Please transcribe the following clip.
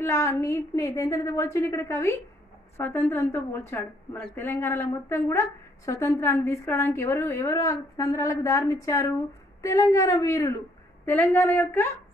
నీటిని దేనితో పోల్చిండు ఇక్కడ కవి? స్వతంత్రంతో పోల్చాడు. మనకు తెలంగాణలో మొత్తం కూడా స్వతంత్రాన్ని తీసుకురావడానికి ఎవరు ఆ సంద్రాలకు దారినిచ్చారు? తెలంగాణ వీరులు, తెలంగాణ యొక్క.